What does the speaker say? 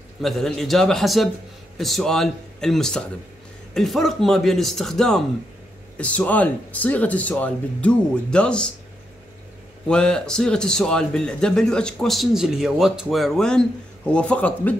مثلا الإجابة حسب السؤال المستخدم. الفرق ما بين استخدام السؤال، صيغة السؤال بال do وال does، وصيغة السؤال بال WH questions اللي هي what، where، when، هو فقط.